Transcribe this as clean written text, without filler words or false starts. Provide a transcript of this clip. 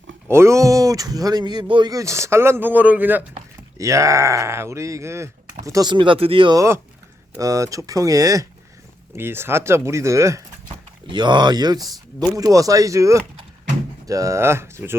어휴, 조사님 이게 뭐 이거 산란 붕어를 그냥, 이야, 우리 그 붙었습니다 드디어. 초평에 이 사자 무리들. 이야, 얘 너무 좋아 사이즈. 자, 지금.